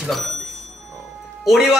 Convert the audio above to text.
座布団です。俺は。